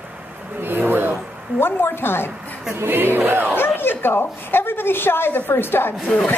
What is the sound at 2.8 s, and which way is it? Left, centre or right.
Speech, right.